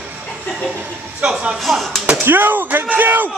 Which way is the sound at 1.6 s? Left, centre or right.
Centre.